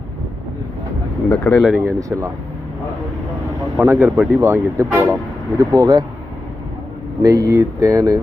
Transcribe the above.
இந்த கடையில் நீங்கள் என்ன செய்யலாம், பனங்கருப்பட்டி வாங்கிட்டு போகலாம். இது போக நெய், தேன்.